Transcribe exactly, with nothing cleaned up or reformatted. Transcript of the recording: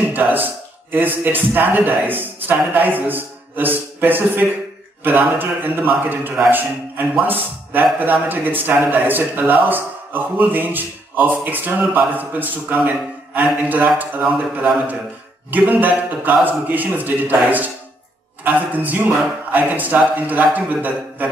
Does is it standardize, standardizes a specific parameter in the market interaction, and once that parameter gets standardized, it allows a whole range of external participants to come in and interact around that parameter. Given that a car's location is digitized, as a consumer, I can start interacting with that, that.